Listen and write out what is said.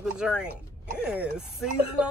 Drink. Yeah, seasonal.